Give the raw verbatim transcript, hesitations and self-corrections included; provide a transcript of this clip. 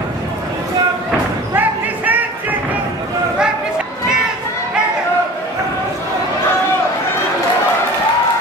Wrap his hand, Jacob! Wrap his hand!